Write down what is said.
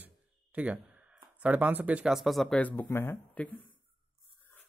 ठीक है, 550 पेज के आसपास आपका इस बुक में है, ठीक है।